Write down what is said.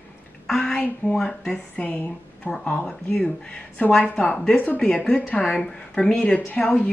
I want the same for all of you. So I thought this would be a good time for me to tell you.